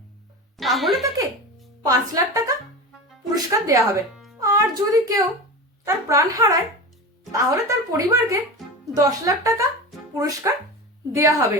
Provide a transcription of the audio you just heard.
তাহলে তাকে 5 লাখ টাকা পুরস্কার দেওয়া হবে। আর যদি কেউ তার প্রাণ হারায় তাহলে তার পরিবারকে 10 লাখ টাকা পুরস্কার দেওয়া হবে।